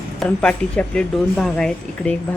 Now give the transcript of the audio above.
कारण पाठीचे आपले दोन भाग आहेत, इकडे एक भाग.